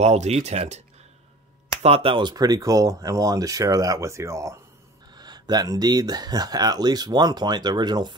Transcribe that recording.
Wall detent. Thought that was pretty cool and wanted to share that with you all. That indeed, at least one point, the original